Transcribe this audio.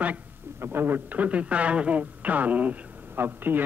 Of over 20,000 tons of TNT.